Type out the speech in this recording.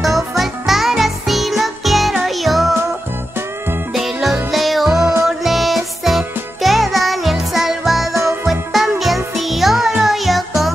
Faltar así no quiero yo. De los leones sé que Daniel salvado fue también si oro yo.